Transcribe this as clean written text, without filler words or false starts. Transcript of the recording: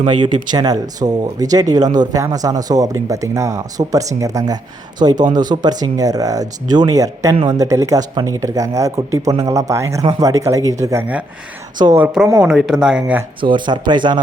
My YouTube channel. So Vijay டிவியில் வந்து ஒரு ஃபேமஸான ஷோ அப்படின்னு பார்த்தீங்கன்னா சூப்பர் சிங்கர் தாங்க. ஸோ இப்போ வந்து super singer junior 10 வந்து டெலிகாஸ்ட் பண்ணிக்கிட்டு இருக்காங்க. குட்டி பொண்ணுங்கள்லாம் பயங்கரமாக பாடி கலக்கிட்டு இருக்காங்க. ஸோ ஒரு ப்ரோமோ ஒன்று விட்டுருந்தாங்கங்க. ஸோ ஒரு சர்ப்ரைஸான